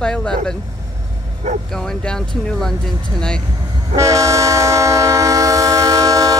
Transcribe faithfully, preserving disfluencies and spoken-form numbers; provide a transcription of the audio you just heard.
By eleven, going down to New London tonight.